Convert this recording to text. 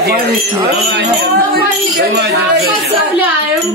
Поздравляем!